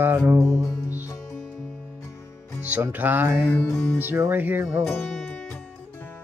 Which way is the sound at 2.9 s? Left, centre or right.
Right.